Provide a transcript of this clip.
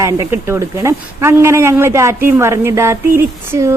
ഹാൻഡൊക്കെ ഇട്ട് കൊടുക്കുകയാണ്. അങ്ങനെ ഞങ്ങൾ ടാറ്റയും പറഞ്ഞിതാ തിരിച്ചു.